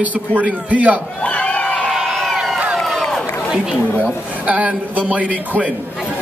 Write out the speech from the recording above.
Supporting Pia, equally loud, and the Mighty Quinn.